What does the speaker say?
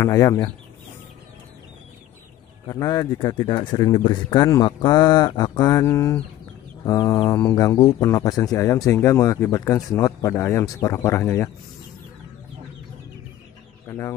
Ayam ya. Karena jika tidak sering dibersihkan maka akan mengganggu pernapasan si ayam sehingga mengakibatkan snot pada ayam separah-parahnya ya. Kandang.